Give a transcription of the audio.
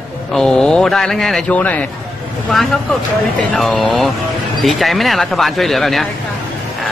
โอ้ได้แล้วไงไหนโชว์หน่อย วางเขากดไม่เป็น โอ้ ดีใจไหมเนี่ยรัฐบาลช่วยเหลือแบบเนี้ย